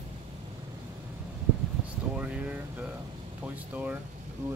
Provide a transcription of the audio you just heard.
Store here, the toy store.